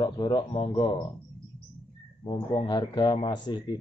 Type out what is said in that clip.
Borok-borok monggo. Mumpung harga masih.